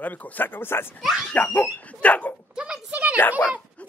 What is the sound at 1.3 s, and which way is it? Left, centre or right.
Speech, left.